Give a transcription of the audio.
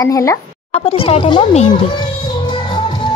ହେଲା। ତାପରେ ଷ୍ଟାର୍ଟ ହେଲା ମେହେନ୍ଦି।